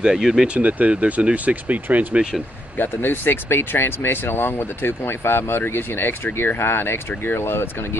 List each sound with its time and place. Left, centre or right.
0.0 s speech: centre
0.6 s speech: right
2.8 s speech: left